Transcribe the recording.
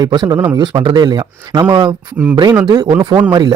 வந்து நம்ம யூஸ் பண்ணுறதே இல்லையா. நம்ம பிரெயின் வந்து ஒன்றும் ஃபோன் மாதிரி இல்லை.